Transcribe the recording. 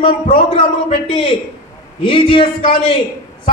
ప్రోగ్రాములు పెట్టి ఈజీఎస్ కానీ.